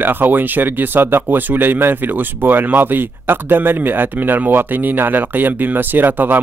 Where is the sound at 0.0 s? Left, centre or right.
Right.